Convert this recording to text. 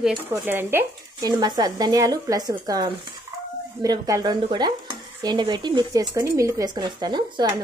వేసుకోవట్లేదంటే నేను ధనియాలు ప్లస్ మిరపకాయలు రెండు కూడా ఎండబెట్టి మిక్స్ చేసుకొని మిల్క్ వేసుకొని వస్తాను. సో.